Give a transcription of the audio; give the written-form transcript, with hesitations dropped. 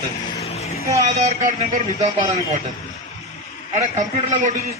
ఇంకో Aadhaar card number Nizamabad అని పడ్డది. ఆడ కంప్యూటర్లో కొట్టి చూస్తే.